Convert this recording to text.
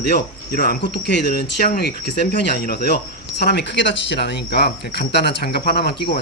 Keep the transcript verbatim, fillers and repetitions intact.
이런 암컷 토케이들은 치악력이 그렇게 센 편이 아니라서요, 사람이 크게 다치질 않으니까 그냥 간단한 장갑 하나만 끼고.